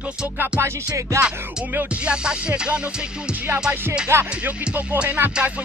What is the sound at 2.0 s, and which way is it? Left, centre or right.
Music, centre.